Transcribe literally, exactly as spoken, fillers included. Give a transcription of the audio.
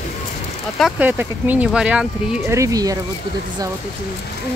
А так это как мини-вариант Ривьеры вот будет за вот этим.